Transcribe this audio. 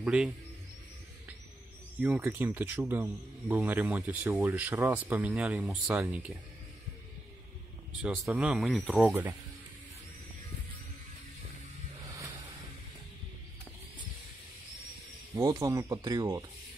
Рублей. И он каким-то чудом был на ремонте всего лишь раз, поменяли ему сальники. Все остальное мы не трогали. Вот вам и Патриот.